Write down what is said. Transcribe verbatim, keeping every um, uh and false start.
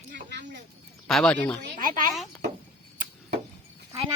ไปบ่จุงมา ไปไป